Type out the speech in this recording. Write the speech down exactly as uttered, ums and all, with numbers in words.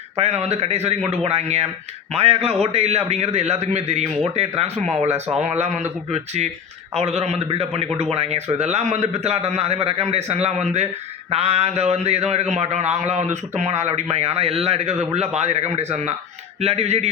பையனை வந்து கடைசி வரைக்கும் கொண்டு போனாங்க. மாயாக்கெல்லாம் ஓட்டே இல்லை அப்படிங்கிறது எல்லாத்துக்குமே தெரியும். ஓட்டே ட்ரான்ஸ்ஃபார்ம் ஆகலை. ஸோ அவங்கெல்லாம் வந்து கூப்பிட்டு வச்சு அவ்வளோ தூரம் வந்து பில்டப் பண்ணி கொண்டு போனாங்க. ஸோ இதெல்லாம் வந்து பித்தலாட்டம் தான். அதே மாதிரி ரெக்கமெண்டேஷன்லாம் வந்து நாங்கள் வந்து எதுவும் எடுக்க மாட்டோம், நாங்களாம் வந்து சுத்தமான ஆள் அப்படிம்பாங்க. ஆனால் எல்லாம் எடுக்கிறது உள்ள பாதி ரெக்கமெண்டேஷன் தான். இல்லாட்டி விஜய்.